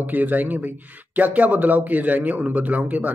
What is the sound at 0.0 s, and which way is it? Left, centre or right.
A man's voice, right.